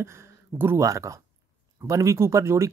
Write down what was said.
गुरुवार का। 1 वीक ऊपर जोड़ी।